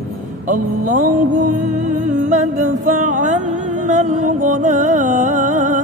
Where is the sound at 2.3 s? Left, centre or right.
Right.